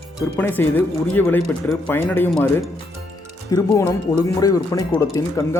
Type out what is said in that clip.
விற்பனை செய்து உரிய விலை பெற்று பயனடையுமாறு திருபுவனம் ஒழுங்குமுறை விற்பனை கூடத்தின்.